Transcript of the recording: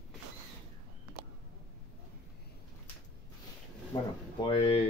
Bueno, pues.